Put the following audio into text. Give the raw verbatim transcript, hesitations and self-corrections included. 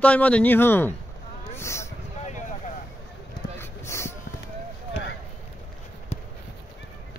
代までにふん。